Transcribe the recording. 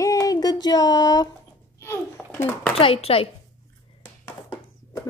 Good job. Try, try.